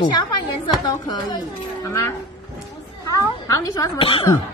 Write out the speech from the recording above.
想要换颜色都可以，好吗？好。好，你喜欢什么颜色？